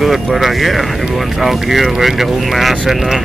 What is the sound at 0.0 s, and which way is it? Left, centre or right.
Speech, centre.